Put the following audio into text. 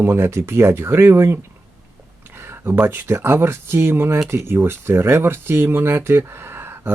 Монети 5 гривень. Бачите аверс цієї монети і ось це реверс цієї монети.